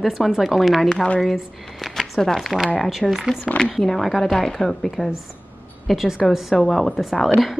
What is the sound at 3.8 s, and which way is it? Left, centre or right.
A woman's voice, centre.